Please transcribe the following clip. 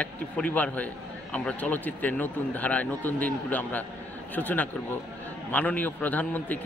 একটি পরিবার হয়ে আমরা চলচ্চিত্রের নতুন ধারায় নতুন দিনগুলো আমরা সূচনা করব। মাননীয় প্রধানমন্ত্রীকে।